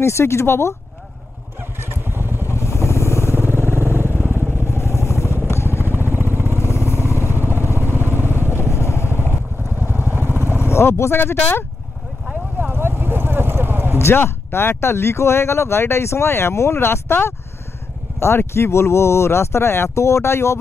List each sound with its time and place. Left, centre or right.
0.0 s speech: left
1.8 s motorcycle: right
2.5 s vehicle: left
3.3 s vehicle: right
4.6 s vehicle: left
5.9 s vehicle: right
8.6 s vehicle: left
9.3 s vehicle: right
10.7 s speech: left
11.3 s speech: left
12.7 s vehicle: right
13.9 s speech: left
18.5 s speech: left